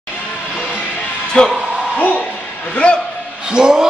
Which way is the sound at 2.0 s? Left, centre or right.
Left.